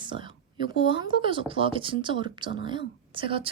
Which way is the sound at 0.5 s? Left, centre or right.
Left.